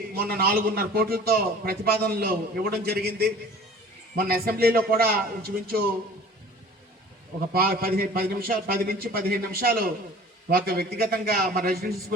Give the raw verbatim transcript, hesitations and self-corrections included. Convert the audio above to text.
మొన్న నాలుగున్నర కోట్లతో ప్రతిపాదనలు ఇవ్వడం జరిగింది. మొన్న అసెంబ్లీలో కూడా ఇంచుమించు ఒక ప- పదిహేను పది నిమిషాలు, పది నుంచి పదిహేను నిమిషాలు ఒక వ్యక్తిగతంగా మన రెసిడెన్షియల్ స్కూల్.